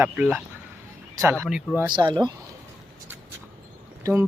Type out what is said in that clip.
आपल्याला. चला, आपण इकडून असं आलो. इथून.